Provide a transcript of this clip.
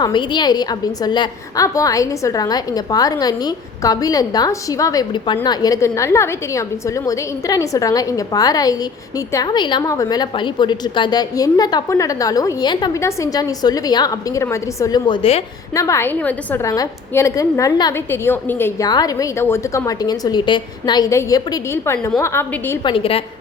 அமைதியா இரு அப்படின்னு சொல்ல, அப்போ ஐலி சொல்கிறாங்க, இங்கே பாருங்க அண்ணி, கபிலன் தான் சிவாவை இப்படி பண்ணா, எனக்கு நல்லாவே தெரியும் அப்படின்னு சொல்லும்போது இந்திராணி சொல்கிறாங்க, இங்கே பாரு ஐலி, நீ தேவையில்லாமல் அவன் மேலே பழி போட்டுட்டு இருக்காத, என்ன தப்பு நடந்தாலும் ஏன் தம்பி தான் செஞ்சா நீ சொல்லுவியா அப்படிங்கிற மாதிரி சொல்லும்போது நம்ம ஐலி வந்து சொல்கிறாங்க, எனக்கு நல்லாவே தெரியும் நீங்கள் யாருமே இதை ஒத்துக்க மாட்டீங்கன்னு சொல்லிட்டு, நான் இதை எப்படி டீல் பண்ணுமோ அப்படி டீல் பண்ணிக்கிறேன்.